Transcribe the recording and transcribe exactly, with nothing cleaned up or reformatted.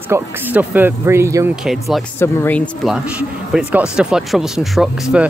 It's got stuff for really young kids like Submarine Splash, but it's got stuff like Troublesome Trucks for